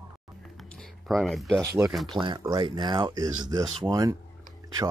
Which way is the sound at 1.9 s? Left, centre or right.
Centre.